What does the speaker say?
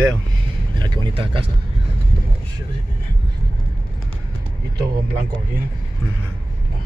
Mira qué bonita casa. Y todo en blanco aquí, ¿no?